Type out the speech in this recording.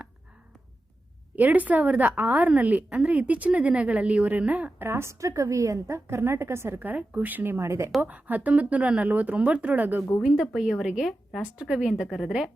2006ನಲ್ಲಿ, ಅಂದರೆ ಇತ್ತೀಚಿನ ದಿನಗಳಲ್ಲಿ ಇವರನ್ನ ರಾಷ್ಟ್ರಕವಿ ಅಂತ ಕರ್ನಾಟಕ ಸರ್ಕಾರ ಘೋಷಣೆ ಮಾಡಿದೆ. 1949ರೊಳಗೆ ಗೋವಿಂದ ಪೈ ಅವರಿಗೆ ರಾಷ್ಟ್ರಕವಿ ಅಂತ ಕರೆದ್ರೆ.